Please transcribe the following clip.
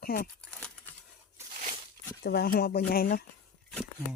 แฮงแต่ว่าหัวบ่ใหญ่เนาะ